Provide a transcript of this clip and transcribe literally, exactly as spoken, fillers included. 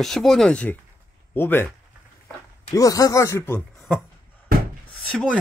십오 년식 오백. 이거 사가실 분. 십오 년.